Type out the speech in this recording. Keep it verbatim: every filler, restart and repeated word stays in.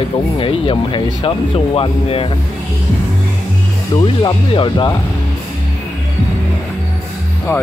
Cũng nghĩ giùm hàng xóm xung quanh nha, đuối lắm rồi đó.